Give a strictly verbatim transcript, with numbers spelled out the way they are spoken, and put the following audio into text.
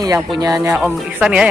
Yang punyanya Om Iksan ya.